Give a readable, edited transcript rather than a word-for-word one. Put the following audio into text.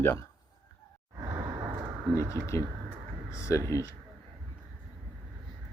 Нікітін Сергій.